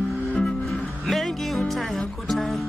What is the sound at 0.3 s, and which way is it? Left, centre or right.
Music, centre.